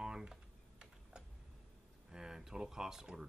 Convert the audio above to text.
On. And total cost ordered.